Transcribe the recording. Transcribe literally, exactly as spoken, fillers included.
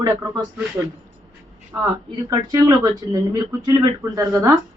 ఎక్కడికి వస్తుందో చూద్దాం. ఇది కట్ చెంగులోకి వచ్చిందండి. మీరు కుర్చీలు పెట్టుకుంటారు కదా.